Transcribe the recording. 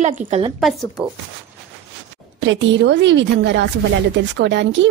Lucky colour పసుపు. ప్రతిరోజు ఈ విధంగా రాశి ఫలాలు తెలుసుకోవడానికి.